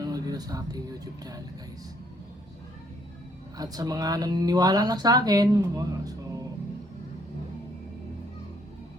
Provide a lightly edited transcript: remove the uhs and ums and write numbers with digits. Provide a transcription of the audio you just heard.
Nanonood dito sa ating YouTube channel, guys. At sa mga naniniwala lang sa akin, so.